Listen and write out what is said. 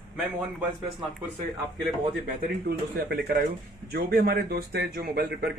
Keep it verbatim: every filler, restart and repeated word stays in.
मैं Mohan mobile space Nagpur से आपके लिए बहुत ही बेहतरीन टूल दोस्तों यहाँ पे लेकर आया हूँ। जो भी हमारे दोस्त हैं जो मोबाइल रिपेयर।